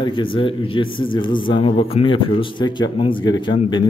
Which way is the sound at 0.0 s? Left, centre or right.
Centre.